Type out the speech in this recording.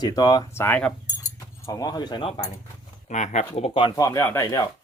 สีต่อสายครับ ของงอเขาอยู่ใส่นอกป่านี่มาครับ อุปกรณ์พร้อมแล้วได้แล้ว